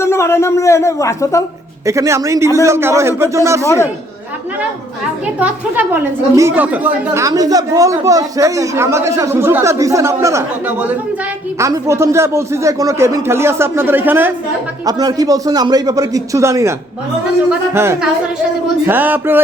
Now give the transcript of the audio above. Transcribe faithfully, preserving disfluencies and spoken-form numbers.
জন্য ভাড়া নাম রে এনে হাসপাতাল। এখানে আমরা ইন্ডিভিজুয়াল কারো হেল্পের জন্য আসছি। আপনারা আগে তথ্যটা বলেন যে কি কথা আমি যে বলবো, সেই আমাকে সে সুযোগটা দিছেন আপনারা। প্রথম যায় কি? আমি প্রথম যা বলছি যে কোনো কেবিন খালি আছে আপনাদের এখানে? আপনারা কি বলছেন? আমরা এই ব্যাপারে কিচ্ছু জানি না। বলছেন না যোগাযোগ হ্যাঁ। কাউন্সিলরের সাথে বলছেন। হ্যাঁ, আপনারা।